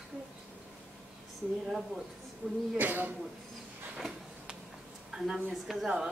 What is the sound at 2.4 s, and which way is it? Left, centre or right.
Speech, centre.